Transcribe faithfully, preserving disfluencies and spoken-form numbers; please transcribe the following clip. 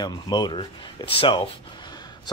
M motor itself. So